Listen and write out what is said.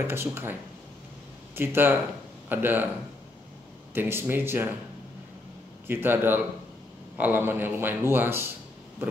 Mereka sukai. Kita ada tenis meja, kita ada halaman yang lumayan luas.